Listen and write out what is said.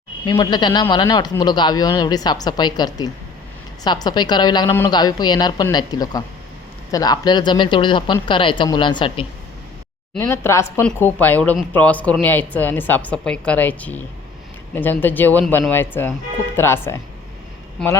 मी म्हटलं त्यांना, मला नाही वाटत मुलं गावी येऊन एवढी साफसफाई करतील. साफसफाई करावी लागणार म्हणून गावी पण येणार पण नाहीत ती लोकं. चला, आपल्याला जमेल तेवढंच आपण करायचं मुलांसाठी. आणि ना त्रास पण खूप आहे, एवढं प्रवास करून यायचं आणि साफसफाई करायची, त्याच्यानंतर जेवण बनवायचं, खूप त्रास आहे मला.